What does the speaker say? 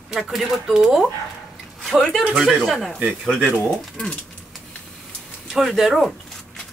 자, 그리고 또 결대로 찢어지잖아요. 네, 결대로. 결대로.